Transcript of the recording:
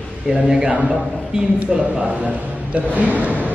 E la mia gamba pinzo la palla. Da qui.